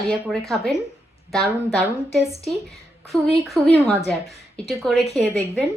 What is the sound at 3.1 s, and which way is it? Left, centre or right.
Speech, centre.